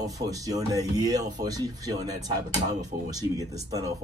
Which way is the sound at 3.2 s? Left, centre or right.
Centre.